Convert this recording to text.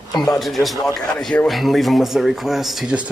I'm about to just walk out of here and leave him with the request. He just